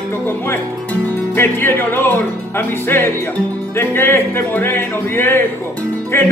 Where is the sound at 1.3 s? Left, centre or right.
Left.